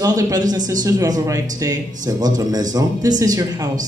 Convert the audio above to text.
All the brothers and sisters who have arrived today. C'est votre maison. This is your house.